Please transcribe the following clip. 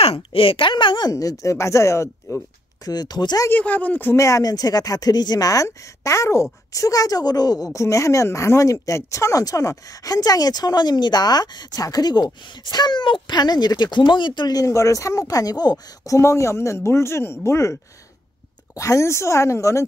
예, 깔망은 맞아요. 그 도자기 화분 구매하면 제가 다 드리지만 따로 추가적으로 구매하면 10,000원이, 1,000원, 1,000원. 한 장에 1,000원입니다. 자, 그리고 삽목판은 이렇게 구멍이 뚫리는 거를 삽목판이고, 구멍이 없는 물 관수하는 거는